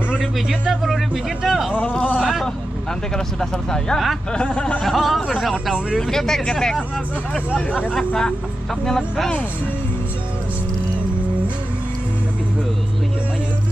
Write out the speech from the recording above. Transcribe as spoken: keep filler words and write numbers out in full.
Perlu dipijit tuh, perlu dipijit tuh. Oh, nanti kalau sudah selesai ya. Hah? Oh, bisa tahu. Ketek, ketek. Ketek, Pak. Sok nyelegeng. Tapi heueuh ieu mah.